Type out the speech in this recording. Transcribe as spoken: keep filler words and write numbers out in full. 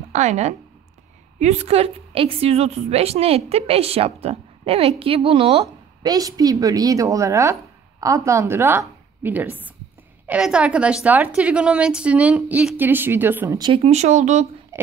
Aynen. yüz kırk eksi yüz otuz beş ne etti? beş yaptı. Demek ki bunu beş pi bölü yedi olarak adlandırabiliriz. Evet arkadaşlar, trigonometrinin ilk giriş videosunu çekmiş olduk.